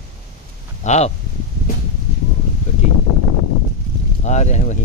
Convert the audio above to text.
आओ तो ठीक, आ रहे हैं वहीं।